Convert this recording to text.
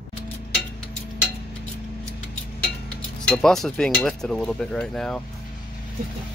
So the bus is being lifted a little bit right now.